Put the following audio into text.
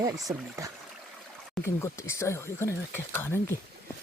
있습니다. 생긴 것도 있어요. 이거는 이렇게 가는 게.